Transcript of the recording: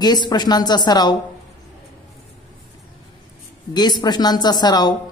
Guess प्रश्नांचा सराव, guess प्रश्नांचा सराव.